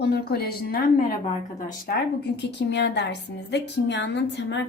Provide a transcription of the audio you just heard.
Onur Koleji'nden merhaba arkadaşlar. Bugünkü kimya dersimizde kimyanın temel